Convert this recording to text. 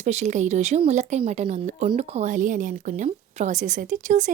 స్పెషల్గా ఈరోజు ములక్కాయ మటన్ వండుకోవాలి అని అనుకున్నాం. ప్రాసెస్ అయితే చూసే.